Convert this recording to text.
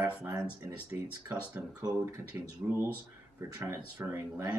Lands and Estates Custom Code contains rules for transferring land.